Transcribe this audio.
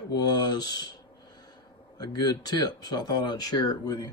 Was a good tip, so I thought I'd share it with you.